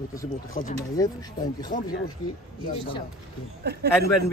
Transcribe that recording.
את הסיבות, אחד זה מעייף, שתיים כי חם, ושלוש כי זה הגבלה. And when